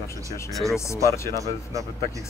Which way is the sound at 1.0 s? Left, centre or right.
Left.